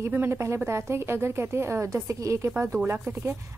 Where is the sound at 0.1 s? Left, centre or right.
Right.